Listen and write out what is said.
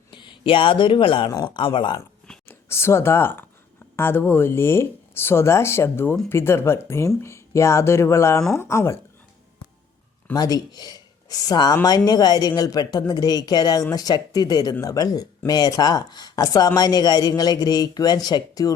യാതൊരുവളാണോ അവളാണ്. സ്വതാ, അതുപോലെ സ്വതാ ശബ്ദവും പിതൃപത്നിയും യാതൊരുവളാണോ അവൾ. മതി, സാമാന്യ കാര്യങ്ങൾ പെട്ടെന്ന് ഗ്രഹിക്കാനാകുന്ന ശക്തി തരുന്നവൾ. മേധ, അസാമാന്യ കാര്യങ്ങളെ ഗ്രഹിക്കുവാൻ ശക്തി.